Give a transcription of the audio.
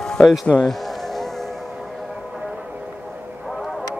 Aí estão aí.